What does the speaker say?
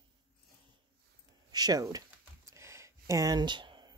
showed. And